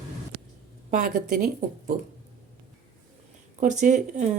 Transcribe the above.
പാകത്തിന് ഉപ്പ്, കുറച്ച്.